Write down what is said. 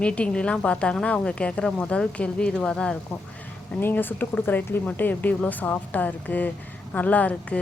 மீட்டிங்லாம் பார்த்தாங்கன்னா அவங்க கேட்குற முதல் கேள்வி இதுவாக தான் இருக்கும். நீங்கள் சுட்டு கொடுக்குற இட்லி மட்டும் எப்படி இவ்வளோ சாஃப்டாக இருக்குது, நல்லா இருக்குது.